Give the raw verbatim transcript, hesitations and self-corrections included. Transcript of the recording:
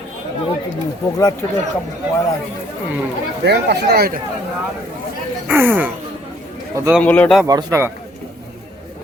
পোকরার থেকে পায়রা আছে। দেখেন পাঁচশো টাকা এটা। কত দাম বললে ওটা? বারোশো টাকা।